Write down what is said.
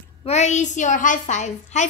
Where is your high five? High